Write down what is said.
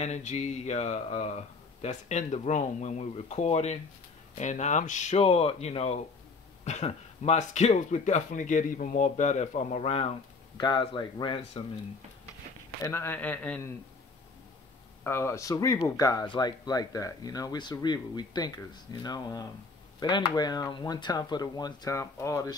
Energy that's in the room when we're recording. And I'm sure, you know, my skills would definitely get even more better if I'm around guys like Ransom and cerebral guys like that. You know, we're cerebral, we thinkers, you know. But anyway, one time for the one time artist.